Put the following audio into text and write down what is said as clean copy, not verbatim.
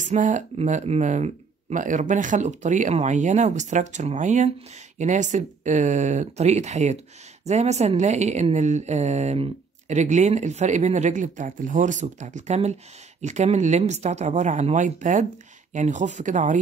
جسمها ما ربنا خلقه بطريقة معينة وب structure معين يناسب طريقة حياته. زي مثلا نلاقي ان الرجلين، الفرق بين الرجل بتاعت ال horse وبتاعت ال camel، ال camel ال limbs بتاعته عبارة عن wide pad، يعني خف كده عريض.